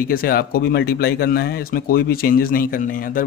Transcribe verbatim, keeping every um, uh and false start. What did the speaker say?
तरीके से आपको भी मल्टीप्लाई करना है, इसमें कोई भी चेंजेस नहीं करने हैं। अदर।